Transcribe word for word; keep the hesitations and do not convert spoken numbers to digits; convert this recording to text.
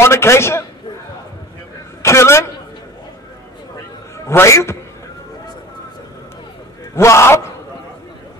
Fornication, killing, rape, rob.